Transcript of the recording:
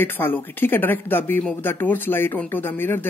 Fall होगी, ठीक है। Direct the beam of the torch light onto the mirror.